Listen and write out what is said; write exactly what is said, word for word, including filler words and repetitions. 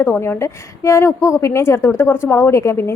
തോന്നിയോണ്ട് ഞാൻ ഉപ്പ് പിന്നെയും ചേർത്ത് കൊടുത്ത് കുറച്ച് മുളക് പൊടിയൊക്കെ ഞാൻ പിന്നെയും.